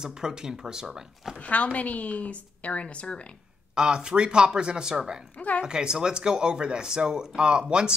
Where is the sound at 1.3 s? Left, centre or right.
Left.